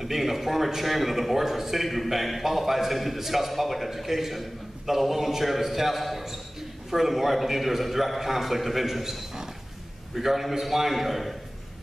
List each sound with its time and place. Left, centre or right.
0.0 s a man's voice: centre